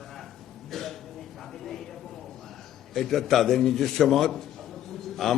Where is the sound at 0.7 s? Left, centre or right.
Centre.